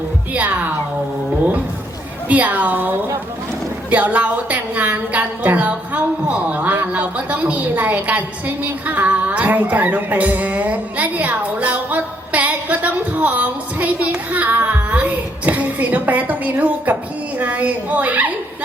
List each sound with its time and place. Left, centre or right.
0.3 s music: right
2.3 s a woman's voice: right
3.8 s a sound: right